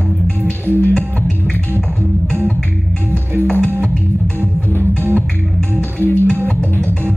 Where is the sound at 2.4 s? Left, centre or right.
Left.